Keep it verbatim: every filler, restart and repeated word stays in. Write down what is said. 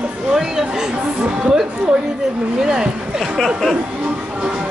氷がすごい氷で飲めない。